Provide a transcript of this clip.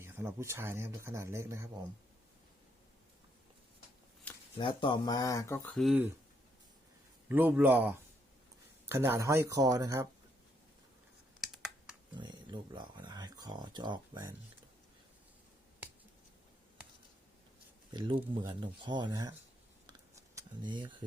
สำหรับผู้ชายนะครับขนาดเล็กนะครับผม และต่อมาก็คือ รูปหล่อขนาดห้อยคอนะครับนี่รูปหล่อขนาดห้อยคอจะออกแบนเป็นรูปเหมือนหลวงพ่อนะฮะ อันนี้คือ